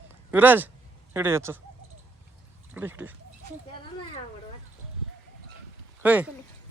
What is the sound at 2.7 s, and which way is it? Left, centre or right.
Speech, centre.